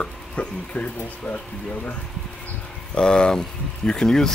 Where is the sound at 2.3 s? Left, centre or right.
Left.